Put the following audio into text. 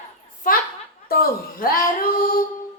Fattoharu.